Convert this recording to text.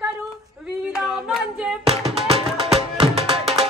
करूं वीरा मांझे।